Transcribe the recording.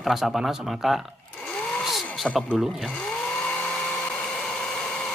Terasa panas maka stop dulu ya.